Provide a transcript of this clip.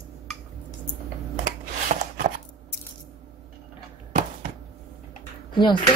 그냥.